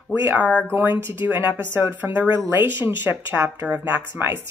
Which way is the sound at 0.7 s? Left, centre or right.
Right.